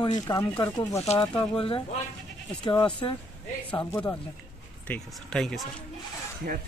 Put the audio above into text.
काम कर को बताता बोल रहे, उसके बाद से साहब को डाल रहे। ठीक है sir, thank you sir.